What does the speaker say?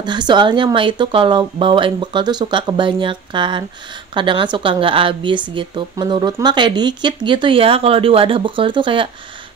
Soalnya Ma itu kalau bawain bekal tuh suka kebanyakan, kadang suka nggak habis gitu. Menurut Ma kayak dikit gitu ya kalau di wadah bekal itu kayak.